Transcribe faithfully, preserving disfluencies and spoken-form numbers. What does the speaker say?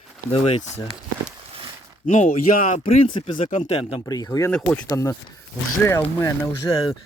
Дивіться. Ну, я, в принципі, за контентом приїхав. Я не хочу там на- вже в мене вже.